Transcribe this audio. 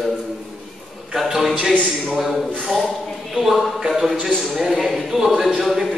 Cattolicesimo e UFO, Cattolicesimo e Alieni, 2 o 3 giorni